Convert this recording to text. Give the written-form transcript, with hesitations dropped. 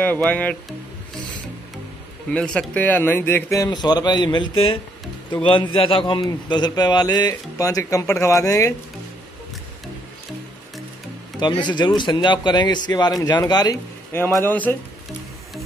Buying मिल सकते हैं या नहीं, देखते हैं। 100 रुपये ये मिलते हैं तो गांधी चाचा को हम 10 रुपये वाले 5 कंपट खवा देंगे। तो हम इसे ज़रूर संजाब करेंगे इसके बारे में जानकारी अमेज़न से।